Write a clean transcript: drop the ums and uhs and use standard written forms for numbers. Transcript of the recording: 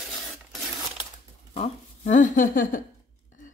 Hein?